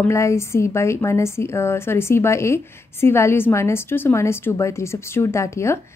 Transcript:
Formula is c by minus c, sorry, c by a. C value is minus 2, so minus 2 by 3. Substitute that here.